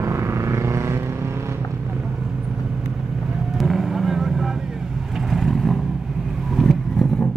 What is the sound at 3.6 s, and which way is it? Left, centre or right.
Vehicle, centre.